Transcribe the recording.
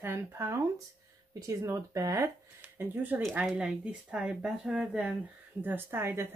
£10, which is not bad. And usually I like this style better than the style that